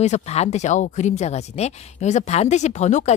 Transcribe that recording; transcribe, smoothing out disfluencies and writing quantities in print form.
여기서 반드시, 어우, 그림자가 지네. 여기서 반드시 번호까지.